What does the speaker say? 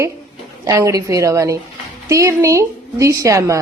આંગળી ફેરવવાની તીરની દિશામાં.